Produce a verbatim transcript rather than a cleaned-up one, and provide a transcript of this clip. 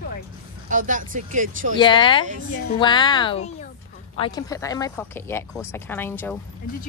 Oh, that's a good choice. Yeah. Yeah. Wow. I can put that in my pocket. Yeah, of course I can, Angel. And did you